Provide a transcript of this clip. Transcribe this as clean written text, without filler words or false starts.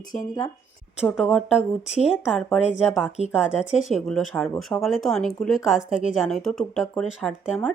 গুছিয়ে নিলাম। ছোটো ঘরটা গুছিয়ে তারপরে যা বাকি কাজ আছে সেগুলো সারবো। সকালে তো অনেকগুলোই কাজ থাকে জানোই তো, টুকটাক করে সারতে আমার।